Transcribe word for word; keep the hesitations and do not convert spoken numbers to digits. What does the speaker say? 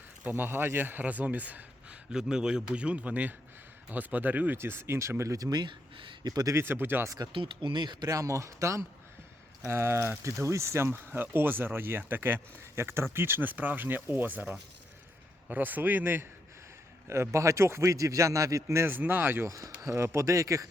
Помагає разом із Людмилою Буюн. Вони господарюють із іншими людьми. І подивіться, будь ласка, тут у них прямо там е, під листям е, озеро є, таке, як тропічне справжнє озеро. Рослини е, багатьох видів я навіть не знаю. Е, По деяких.